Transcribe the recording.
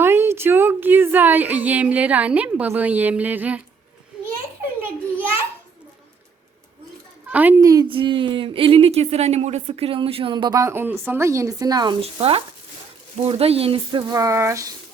Ay çok güzel. Yemleri annem, balığın yemleri. Niye şöyle diye? Anneciğim, elini keser annem, orası kırılmış onun. Baban sana yenisini almış bak. Burada yenisi var.